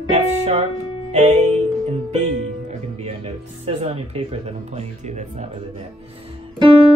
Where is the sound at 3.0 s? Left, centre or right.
Right.